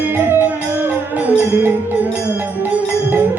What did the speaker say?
Krishna Krishna.